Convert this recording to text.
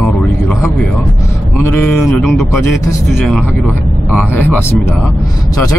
올리기로 하고요. 오늘은 요 정도까지 테스트 주행을 하기로 해봤습니다. 자, 제가